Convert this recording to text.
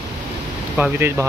तो काफ़ी तेज़।